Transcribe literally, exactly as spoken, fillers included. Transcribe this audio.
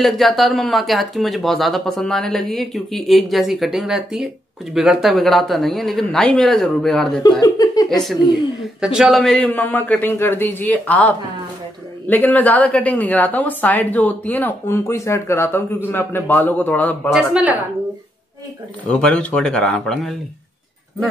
लग जाता है। और मम्मा के हाथ की मुझे बहुत ज्यादा पसंद आने लगी है, क्योंकि एक जैसी कटिंग रहती है, कुछ बिगड़ता बिगड़ाता नहीं है, लेकिन ना ही मेरा जरूर बिगाड़ देता है, इसलिए। तो चलो मेरी मम्मा कटिंग कर दीजिए आप। हाँ, लेकिन मैं ज्यादा कटिंग नहीं कराता हूँ, वो साइड जो होती है ना उनको ही सेट कराता हूँ, क्योंकि मैं अपने बालों को थोड़ा सा बड़ा चश्मा लगा लूंगी। ऊपर भी छोटे कराना पड़ेगा। मैं।